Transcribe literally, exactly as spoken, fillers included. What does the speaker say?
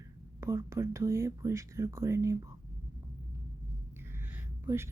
পরপর ধুয়ে পরিষ্কার করে নেব। পরিষ্কার।